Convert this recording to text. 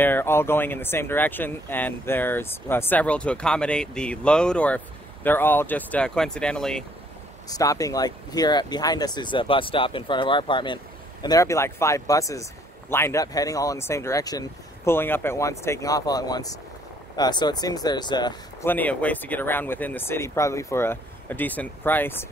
They're all going in the same direction, and there's several to accommodate the load, or if they're all just coincidentally stopping. Like here behind us is a bus stop in front of our apartment, and there'll be like 5 buses lined up heading all in the same direction, pulling up at once, taking off all at once. So it seems there's plenty of ways to get around within the city, probably for a decent price.